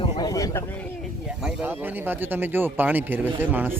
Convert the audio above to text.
સામેની બાજુ તમે જો પાણી ફેરવે છે માણસ.